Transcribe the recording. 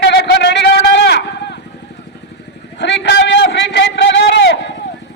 కట్టుకొని రెడీగా ఉండాలా? శ్రీ కావ్య, శ్రీ చైత్ర గారు.